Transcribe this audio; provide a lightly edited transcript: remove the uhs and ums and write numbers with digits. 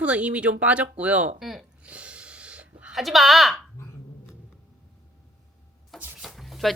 이미 좀 빠졌고요. 하지 마. 좋아요.